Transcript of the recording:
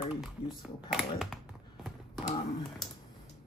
Very useful palette.